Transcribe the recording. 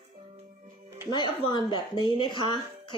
Knight of Wands แบบนี้นะคะ